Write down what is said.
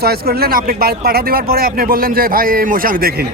Choice করলেন, আপনি বাড়ি পাঠা দেওয়ার পরে আপনি বললেন যে ভাই এই মহিষ আমি দেখিনি।